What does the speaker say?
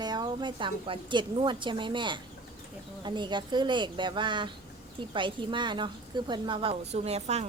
แล้วไม่ต่ำกว่า7งวดใช่ไหมแม่ อันนี้ก็คือเลขแบบว่าที่ไปที่มาเนาะคือเพิ่นมาเว้าสู่แม่ฟัง